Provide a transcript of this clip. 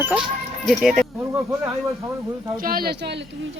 যেতে যেতে। চলো চলো তুমি।